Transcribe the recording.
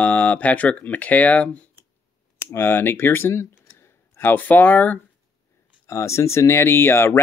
Patrick Micaiah, Nate Pearson. How far? Cincinnati.